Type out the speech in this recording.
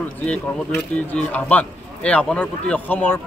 যি কৰ্মবিৰতিৰ যি আহ্বান, এই আহ্বানৰ প্ৰতি অসমৰ।